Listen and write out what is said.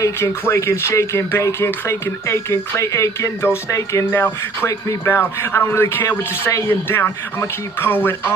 Aching, quaking, shaking, baking, claking, aching, clay aching, though snaking now. Quake me bound. I don't really care what you're saying down. I'ma keep going on.